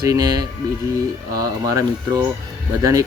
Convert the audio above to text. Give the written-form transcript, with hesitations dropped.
બીજી અમારા મિત્રો બધાને.